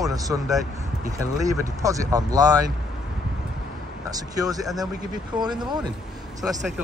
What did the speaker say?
On a Sunday, you can leave a deposit online. That secures it, and then we give you a call in the morning. So let's take a